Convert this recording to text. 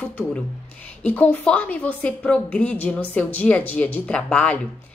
Futuro. E conforme você progride no seu dia a dia de trabalho,